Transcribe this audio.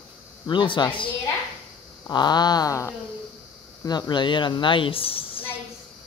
Blusas. Playera. Ah, una playera nice. Nice.